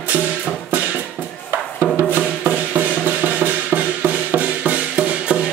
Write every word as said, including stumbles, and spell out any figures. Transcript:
(no speech)